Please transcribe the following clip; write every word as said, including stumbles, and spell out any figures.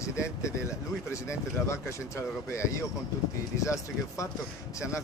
Del, lui presidente della Banca Centrale Europea, io con tutti i disastri che ho fatto, siamo andati.